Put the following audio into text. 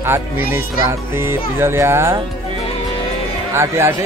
Administratif, bisa ya. Adik-adik.